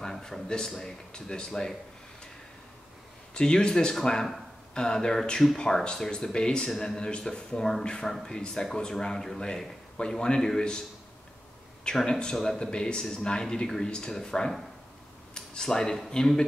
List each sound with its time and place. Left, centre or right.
0.0 s speech: centre
3.3 s speech: centre
11.8 s speech: centre